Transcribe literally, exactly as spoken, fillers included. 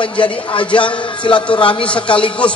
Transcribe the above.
Menjadi ajang silaturahmi sekaligus.